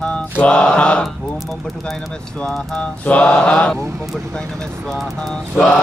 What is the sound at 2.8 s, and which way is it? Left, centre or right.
Mantra, left.